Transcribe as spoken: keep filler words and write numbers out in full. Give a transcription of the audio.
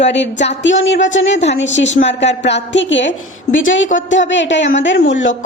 ফেব্রুয়ারির জাতীয় নির্বাচনে ধানের শীষ মার্কার প্রার্থীকে বিজয়ী করতে হবে, এটাই আমাদের মূল লক্ষ্য।